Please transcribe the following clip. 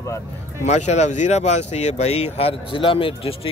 माशाल्लाह वज़ीराबाद से ये भाई हर ज़िला में डिस्ट्रिक्ट।